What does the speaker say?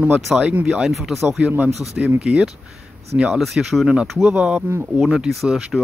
Nur mal zeigen, wie einfach das auch hier in meinem System geht. Das sind ja alles hier schöne Naturwaben, ohne diese